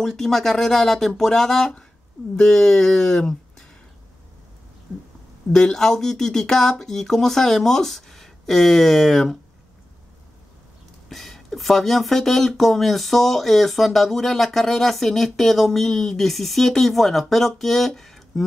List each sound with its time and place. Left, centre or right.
0.0 s speech: centre
5.5 s speech: centre
11.1 s speech: centre